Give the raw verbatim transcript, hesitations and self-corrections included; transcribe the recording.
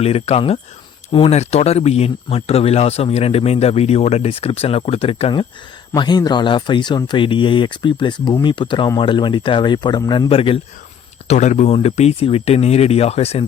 சொல்லியிருக்காங்க. ஓனர் தொடர்பு எண் மற்றும் விலாசம் இரண்டுமே இந்த வீடியோவோட டிஸ்கிரிப்ஷனில் கொடுத்துருக்காங்க. மஹேந்திராவில் five seven five D I X P plus Bhoomiputra model வண்டி தேவைப்படும் நண்பர்கள் தொடர்பு கொண்டு பேசிவிட்டு நேரடியாக சென்று.